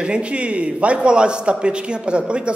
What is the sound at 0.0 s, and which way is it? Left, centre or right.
A man's voice, right.